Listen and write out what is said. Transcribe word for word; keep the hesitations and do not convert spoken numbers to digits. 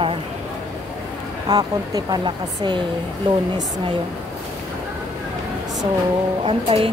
Ah, konti pala kasi Lunes ngayon. So, antayin.